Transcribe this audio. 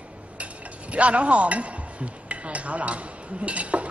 อ่าน้ำหอม ใครเขาเหรอ?